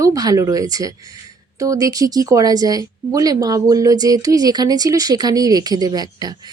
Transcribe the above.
ভালো রয়েছে। তো দেখি কি করা যায় বলে মা বলল যে তুই যেখানে ছিল সেখানেই রেখে দে ব্যাগটা।